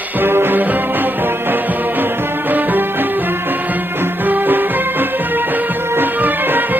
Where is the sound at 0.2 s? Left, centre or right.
Right.